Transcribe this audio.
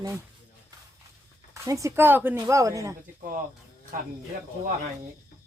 นี่ เม็กซิโกขึ้นนี่ว่าวันนี้นะ มันจะก่อขันเรียกครัวให้